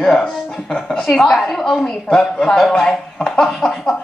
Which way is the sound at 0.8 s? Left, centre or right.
Centre.